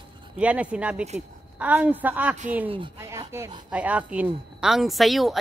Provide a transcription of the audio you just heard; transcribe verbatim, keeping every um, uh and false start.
Yan ang sinabi tit. Ang sa akin Ay akin. Ay akin. Ang sayo.